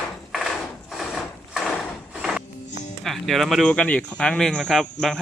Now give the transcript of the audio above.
เดี๋ยวเรามาดูกันอีกครั้งหนึ่งนะครับบาง